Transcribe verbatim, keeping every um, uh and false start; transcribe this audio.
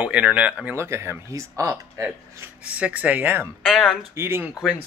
No internet. I mean, look at him. He's up at six A M And eating Quinn's.